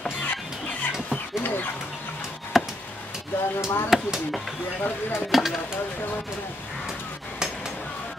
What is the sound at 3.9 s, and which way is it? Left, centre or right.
Speech, centre.